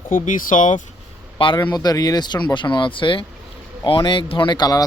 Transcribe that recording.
খুবই সফট, পাড়ের মধ্যে রিয়েল স্টোন বসানো আছে, অনেক ধরনের কালার।